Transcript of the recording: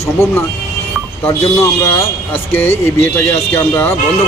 সম্ভব না। তার জন্য আমরা আজকে এই বিয়েটাকে আজকে আমরা বন্ধ।